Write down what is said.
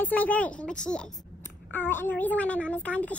Against my or anything, but she is. Oh, and the reason why my mom is gone because